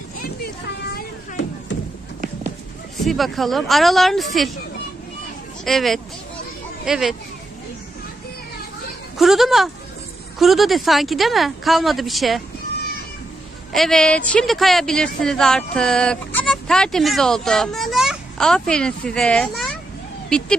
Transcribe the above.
En büyük hayalim kaymak. Sil bakalım. Aralarını sil. Evet. Evet. Kurudu mu? Kurudu de sanki, değil mi? Kalmadı bir şey. Evet, şimdi kayabilirsiniz artık. Tertemiz oldu. Aferin size. Bitti.